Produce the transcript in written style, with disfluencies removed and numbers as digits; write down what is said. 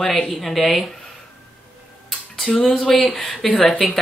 What I eat in a day to lose weight, because I think